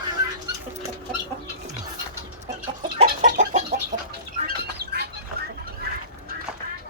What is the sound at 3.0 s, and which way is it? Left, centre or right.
Chicken, right.